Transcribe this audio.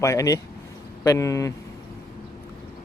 ไปอันนี้ เป็น